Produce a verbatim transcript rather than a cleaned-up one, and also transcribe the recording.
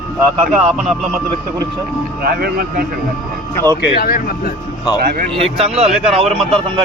अ, काका, आपण आपलं मत व्यक्त करू इच्छा? रावेर मतदारसंघात. ओके, हो, एक चांगलं झालं का रावेर मतदारसंघात.